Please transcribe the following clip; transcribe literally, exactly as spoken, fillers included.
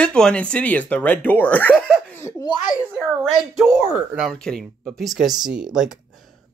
Fifth one, Insidious, the red door. Why is there a red door? No, I'm kidding. But peace, guys. See, like.